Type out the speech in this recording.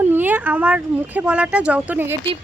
নিয়ে আমার মুখে বলাটা যত নেগেটিভ।